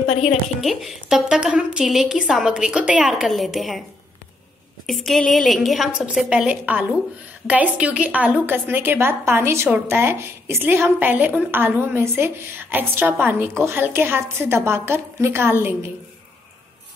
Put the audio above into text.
पर ही रखेंगे। तब तक हम चीले की सामग्री को तैयार कर लेते हैं। इसके लिए लेंगे हम सबसे पहले आलू। गाइस, क्योंकि आलू कसने के बाद पानी छोड़ता है, इसलिए हम पहले उन आलूओं में से एक्स्ट्रा पानी को हल्के हाथ से दबाकर निकाल लेंगे।